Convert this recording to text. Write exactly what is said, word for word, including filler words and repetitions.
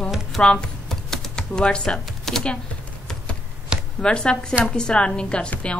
From WhatsApp, ठीक है। WhatsApp से हम किस तरह अर्निंग कर सकते हैं।